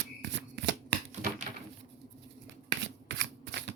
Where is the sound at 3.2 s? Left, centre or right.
Right.